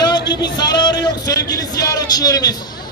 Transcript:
Herhangi bir zararı yok sevgili ziyaretçilerimiz.